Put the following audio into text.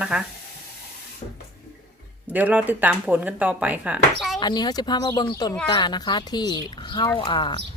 นะคะ เดี๋ยวเราติดตามผลกันต่อไปค่ะ อันนี้เขาจะพามาเบิ่งต้นกล้านะคะ ที่เฮา